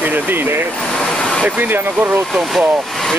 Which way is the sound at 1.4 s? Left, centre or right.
Right.